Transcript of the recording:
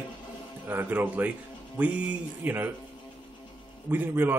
Good old Lee, we didn't realise.